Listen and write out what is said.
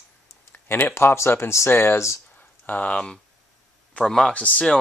And it pops up and says, for amoxicillin,